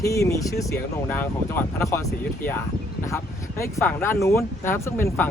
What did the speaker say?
ที่มีชื่อเสียงโด่งดังของจังหวัดพระนครศรีอยุธยานะครับและอีกฝั่งด้านนู้นนะครับ ซึ่งเป็นฝั่ง